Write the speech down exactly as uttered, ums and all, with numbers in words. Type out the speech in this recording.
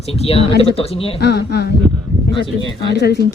Sinki yang Ah, ada betul-betul sini eh. Ah, ah, ya. Ada satu. Ah, sini kan? Ah, ada satu sinki.